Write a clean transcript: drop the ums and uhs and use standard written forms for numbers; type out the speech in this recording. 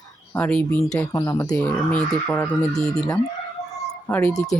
আর এই বিনটা এখন আমাদের মেয়েদের পড়ার রুমে দিয়ে দিলাম। আর এদিকে।